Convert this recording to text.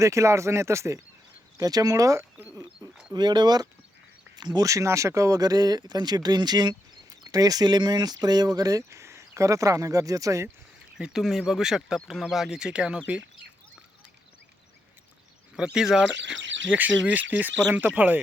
देखील अडचण येत असते. त्याच्यामुळं वेळेवर बुरशीनाशकं वगैरे, त्यांची drenching, trace element spray वगैरे करत राहणं गरजेचं आहे. हे तुम्ही बघू शकता पूर्ण बागेची कॅनोपी. प्रति झाड 120-30पर्यंत फळं आहे.